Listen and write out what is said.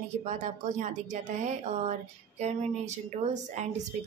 के बाद आपको यहाँ दिख जाता है और communication tools and इस पर।